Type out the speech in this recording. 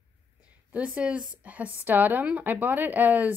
This is Hastatum. I bought it as